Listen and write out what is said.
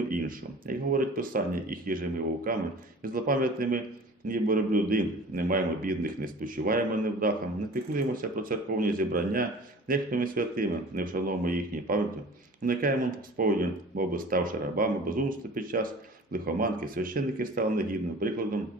Іншу. Як говорить Писання, і хижими вовками, і злопам'ятними, ніби верблюди, не маємо бідних, не спочиваємо невдахам, не піклуємося про церковні зібрання, нехтуємо святими, не вшановуємо їхній пам'яті, уникаємо сповіді, мовби ставши рабами безумства під час лихоманки, священники стали негідним прикладом.